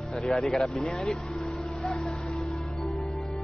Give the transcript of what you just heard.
Sono arrivati i carabinieri.